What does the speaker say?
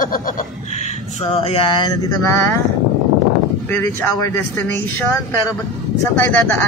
So, ayan, nandito na. We reach our destination. Pero saan tayo dadaan?